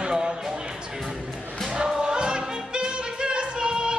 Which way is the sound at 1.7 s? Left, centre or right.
Right.